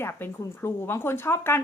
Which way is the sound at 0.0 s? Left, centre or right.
Left.